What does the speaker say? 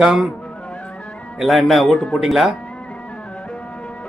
வணக்கம். எல்லாம் என்ன ஓட்டு போட்டிங்களா?